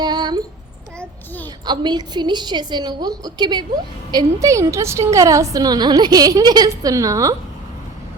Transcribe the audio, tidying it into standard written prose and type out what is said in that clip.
ఆ milk finish చేసే నువ్వు. ఓకే బేబు. ఎంత ఇంట్రెస్టింగ్గా రాస్తున్నావు నాన్న, ఏం చేస్తున్నావు?